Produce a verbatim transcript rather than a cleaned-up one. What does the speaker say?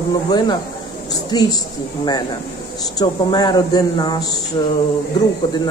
В новинах, в стрічці в мене, що помер один наш друг, один.